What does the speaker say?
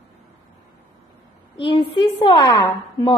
Inciso A.